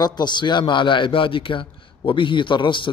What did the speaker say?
فرضت الصيام على عبادك وبه طرزت.